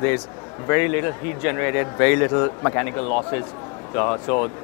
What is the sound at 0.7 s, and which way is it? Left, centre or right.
A man's voice, left.